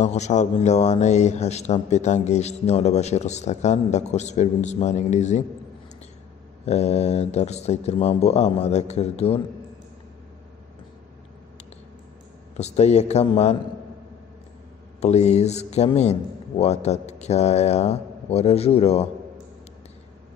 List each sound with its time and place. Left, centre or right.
0.0 s speech: left
6.6 s speech: left
12.5 s speech: left
15.0 s speech: left